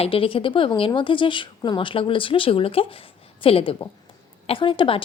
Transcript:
সাইডে রেখে দেবো এবং এর মধ্যে যে শুকনো মশলাগুলো ছিল সেগুলোকে ফেলে দেবো। এখন একটা বাটি।